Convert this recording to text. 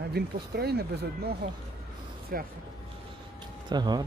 Він построєний без одного цвяха. Це гарно.